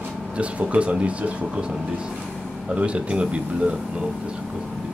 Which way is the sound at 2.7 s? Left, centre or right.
Right.